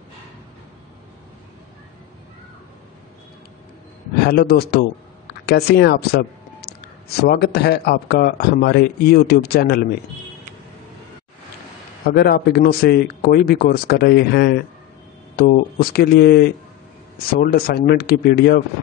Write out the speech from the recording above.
Hello दोस्तों, कैसे हैं आप सब। स्वागत है आपका हमारे यूट्यूब चैनल में। अगर आप इग्नू से कोई भी कोर्स कर रहे हैं तो उसके लिए सोल्ड असाइनमेंट की पीडीएफ।